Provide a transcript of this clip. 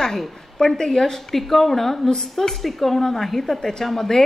आहे, पण ते यश टिकवणं, नुसतंच टिकवणं नाही, तर त्याच्यामध्ये.